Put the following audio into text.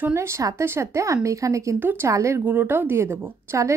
বেসনের সাথে সাথে আমি এখানে কিন্তু চালের গুঁড়োটাও দিয়ে দেবো। চালের